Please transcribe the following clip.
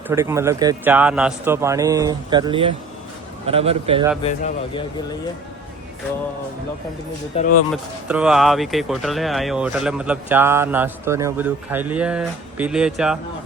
થોડીક મતલબ કે ચા નાસ્તો પાણી કરી લઈએ, બરાબર? પૈસા પૈસા વાગે વાગે લઈએ. તો બ્લોગ કન્ટિન્યુ જોતા રહો મિત્રો. આ આવી કંઈક હોટલ છે. અહીં હોટલે મતલબ ચા નાસ્તો ને એવું બધું ખાઈ લઈએ, પી લઈએ ચા.